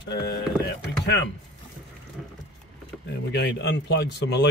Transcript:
And out we come. And we're going to unplug some